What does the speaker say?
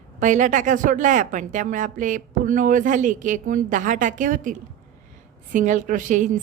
पहिला टाका सोडला आहे आपण, त्यामुळे आपले पूर्ण ओळ झाली की एकूण 10 टाके होतील. Single crochet in.